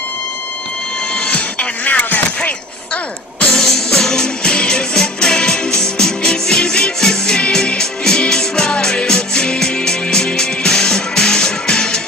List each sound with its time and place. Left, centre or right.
1.1 s music: left
3.5 s music: centre